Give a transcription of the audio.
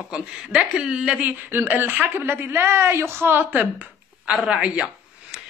ذاك الذي الحاكم الذي لا يخاطب الرعية.